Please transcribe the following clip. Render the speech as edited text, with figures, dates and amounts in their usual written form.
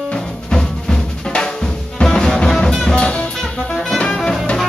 (no speech)